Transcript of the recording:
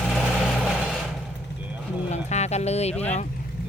มุงหลังคากันเลยพี่น้อง